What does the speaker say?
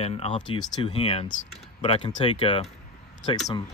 And I'll have to use two hands, but I can take some